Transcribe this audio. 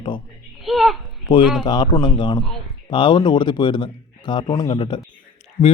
കേട്ടോ. പോയിരുന്ന് കാർട്ടൂണും കാണും. പാവന്റെ കൂട്ടത്തിൽ പോയിരുന്ന് കാർട്ടൂണും കണ്ടിട്ട്.